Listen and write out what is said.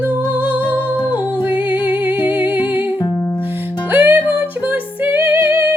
Пливуть в.